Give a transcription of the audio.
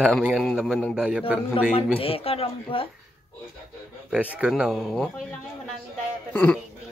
Daming ang laman ng diaper ng baby. Karamba. Presko na, oh. Okay lang yan, maraming diaper sa baby.